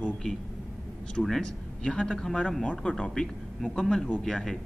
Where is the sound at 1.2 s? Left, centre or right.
Centre.